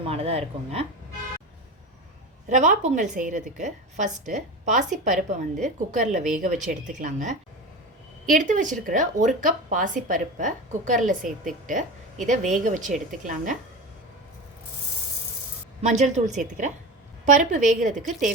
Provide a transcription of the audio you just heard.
போதுமானதாக இருக்குங்க. ரவா பொங்கல் செய்கிறதுக்கு ஃபஸ்ட்டு பாசிப்பருப்பை வந்து குக்கரில் வேக வச்சு எடுத்துக்கலாங்க. எடுத்து வச்சுருக்கிற ஒரு கப் பாசிப்பருப்பை குக்கரில் சேர்த்துக்கிட்டு இதை வேக வச்சு எடுத்துக்கலாங்க. மஞ்சள் தூள் சேர்த்துக்கிறேன். பருப்பு வேகிறதுக்கு.